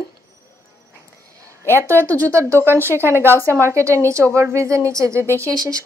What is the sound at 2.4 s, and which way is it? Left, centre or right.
Speech, right.